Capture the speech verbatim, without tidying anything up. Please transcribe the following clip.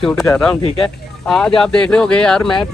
Shoot कर रहा हूँ, ठीक है। आज आप देख रहे होगे यार मैं।